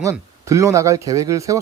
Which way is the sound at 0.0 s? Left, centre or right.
Centre.